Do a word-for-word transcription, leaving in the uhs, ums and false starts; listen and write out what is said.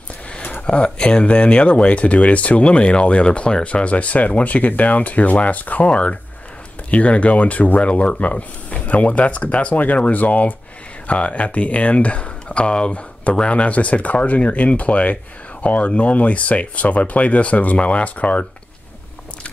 Uh, and then the other way to do it is to eliminate all the other players. So as I said, once you get down to your last card, you're gonna go into red alert mode. And what that's, that's only gonna resolve, uh, at the end of the round. As I said, cards in your in play are normally safe. So if I played this and it was my last card,